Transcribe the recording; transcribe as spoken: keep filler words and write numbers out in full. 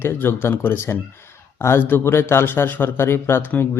যোগদান করেছেন। আজ দুপুরে তালসার সরকারি প্রাথমিক।